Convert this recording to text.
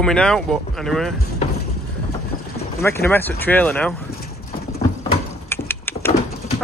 Coming out, but anyway. I'm making a mess at trailer now.